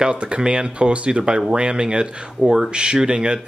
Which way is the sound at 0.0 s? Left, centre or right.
Right.